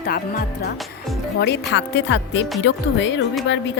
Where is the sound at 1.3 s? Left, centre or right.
Left.